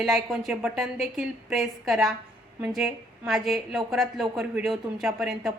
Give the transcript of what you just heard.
Bell आयकॉनचे button देखील press करा, म्हणजे माझे लवकरात लवकर व्हिडिओ तुमच्यापर्यंत.